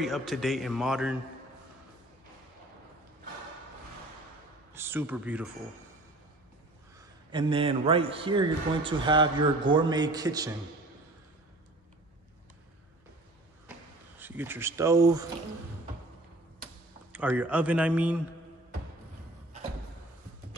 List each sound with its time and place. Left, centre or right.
0.0 s a man's voice: centre
4.7 s a man's voice: centre
7.0 s a man's voice: centre
14.1 s a man's voice: centre
17.1 s a man's voice: centre